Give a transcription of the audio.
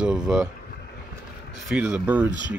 Of the feet of the birds. You